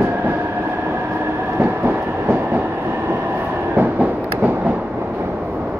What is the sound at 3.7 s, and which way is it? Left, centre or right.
Train, right.